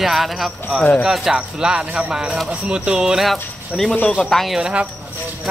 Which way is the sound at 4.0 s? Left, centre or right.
Left.